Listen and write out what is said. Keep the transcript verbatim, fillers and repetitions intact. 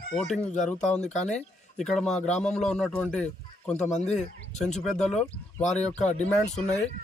Voting జరుగుతూ ఉంది. కానీ ఇక్కడ మా గ్రామంలో ఉన్నటువంటి కొంతమంది చెంచు పెద్దలు వారి యొక్క డిమాండ్స్ ఉన్నాయి.